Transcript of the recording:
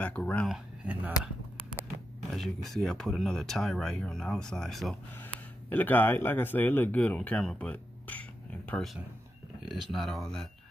Back around, and as you can see, I put another tie right here on the outside. So it look all right. Like I say, it look good on camera, but in person, it's not all that.